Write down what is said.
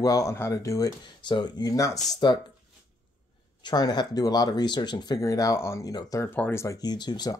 Well on how to do it, so you're not stuck trying to have to do a lot of research and figure it out on, you know, third parties like YouTube. So